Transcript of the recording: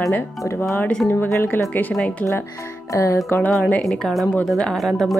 ഒരുപാട് സിനിമകൾക്ക് ലൊക്കേഷനായിട്ടുള്ള കുളമാണ് ഇനി കാണാൻ പോകുന്നത്. ആറാം.